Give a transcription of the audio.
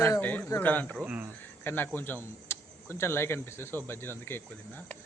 అంటే ఉడకదంటారు, కానీ నాకు కొంచెం కొంచెం లైక్ అనిపిస్తుంది. సో బజ్జీలు అందుకే ఎక్కువ తిన్నా.